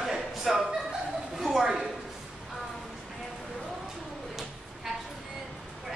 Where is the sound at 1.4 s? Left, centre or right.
Centre.